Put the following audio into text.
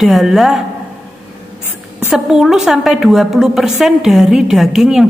Adalah 10-20% dari daging yang